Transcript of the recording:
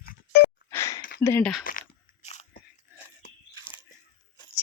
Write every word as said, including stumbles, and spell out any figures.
ഇത് കണ്ട.